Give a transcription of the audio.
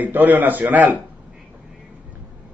Territorio nacional.